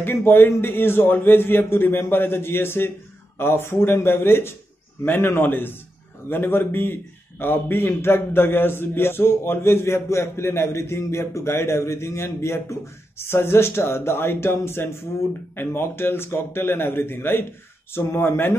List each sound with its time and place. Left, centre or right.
0.0 s a man's voice: left